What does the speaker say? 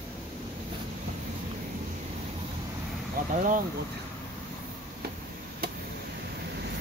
아, 날라간 것 같아요.